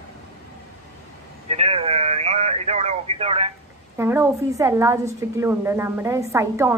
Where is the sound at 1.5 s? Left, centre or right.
Centre.